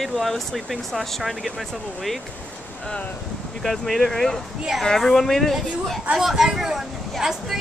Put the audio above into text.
While I was sleeping slash trying to get myself awake. You guys made it, right? Yeah. Or everyone made it? Well, everyone. Yeah. Us three.